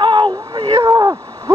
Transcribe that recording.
Oh, yeah.